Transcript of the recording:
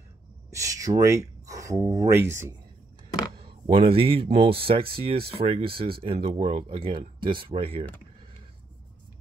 Straight crazy. One of the most sexiest fragrances in the world. Again, this right here.